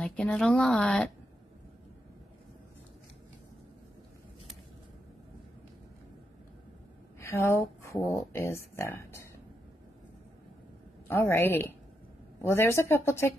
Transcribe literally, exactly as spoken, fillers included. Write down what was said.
Liking it a lot. How cool is that? Alrighty. Well, there's a couple techniques.